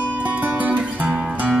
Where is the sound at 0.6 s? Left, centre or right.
Right.